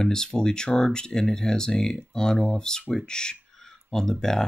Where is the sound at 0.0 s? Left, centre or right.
Centre.